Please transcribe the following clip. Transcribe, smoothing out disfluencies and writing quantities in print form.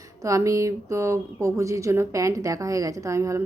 তো আমি তো প্রভুজির জন্য প্যান্ট দেখা হয়ে গেছে, তো আমি ভাবলাম।